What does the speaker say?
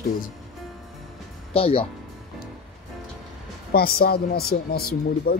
Gostoso. Tá aí, ó. Passado nosso molho barbecue.